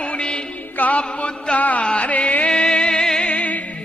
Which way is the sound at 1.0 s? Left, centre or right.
Left.